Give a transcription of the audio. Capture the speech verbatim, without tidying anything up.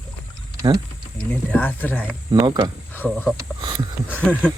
হ্যাঁ, এনে আশ্রয়। নৌকা।